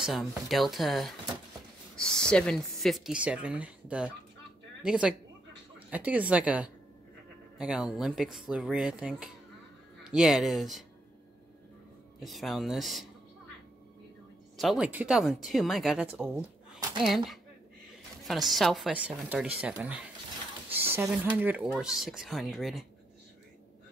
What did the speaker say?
Some Delta 757. I think it's like an Olympics livery, I think. Yeah, it is. Just found this. It's all like 2002. My God, that's old. And I found a Southwest 737. 700 or 600.